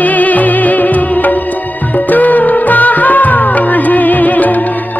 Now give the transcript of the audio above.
तू कहाँ है?